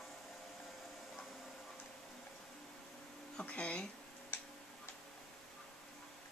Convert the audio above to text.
Okay.